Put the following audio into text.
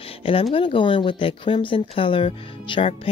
And I'm going to go in with that crimson color chalk.